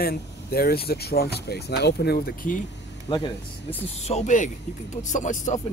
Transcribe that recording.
And there is the trunk space. And I open it with the key. Look at this. This is so big. You can put so much stuff in.